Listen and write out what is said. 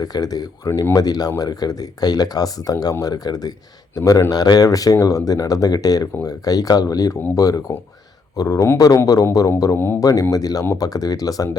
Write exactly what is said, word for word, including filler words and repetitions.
இருக்கிறது, ஒரு நிம்மதி இல்லாமல் இருக்கிறது, கையில் காசு தங்காமல் இருக்கிறது, இந்த மாதிரி நிறைய விஷயங்கள் வந்து நடந்துக்கிட்டே இருக்குங்க. கை கால் வலி ரொம்ப இருக்கும். ஒரு ரொம்ப ரொம்ப ரொம்ப ரொம்ப ரொம்ப நிம்மதி இல்லாமல் பக்கத்து வீட்டில் சண்டை.